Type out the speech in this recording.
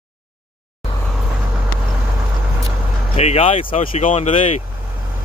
Hey guys, how's she going today?